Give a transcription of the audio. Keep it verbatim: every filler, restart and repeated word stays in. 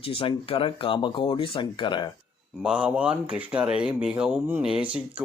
சங்கர காமகோடி சங்கர. பகவான் கிருஷ்ணரை மிகவும் நேசிக்கும்.